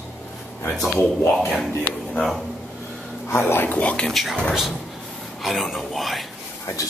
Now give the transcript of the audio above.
And it's a whole walk-in deal, you know? I like walk-in showers. I don't know why. I just